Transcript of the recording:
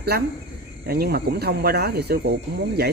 Lắm. Nhưng mà cũng thông qua đó thì sư phụ cũng muốn giải.